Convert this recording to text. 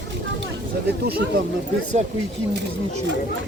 Це не то, що там без всякої хімії, без нічого.